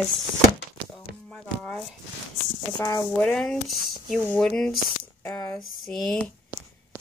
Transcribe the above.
Oh my god. If I wouldn't, you wouldn't see.